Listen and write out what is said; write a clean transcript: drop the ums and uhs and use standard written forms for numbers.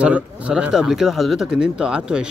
صرحت قبل كده حضرتك ان انت قعدتوا.